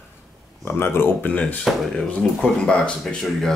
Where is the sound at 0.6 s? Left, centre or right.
Left.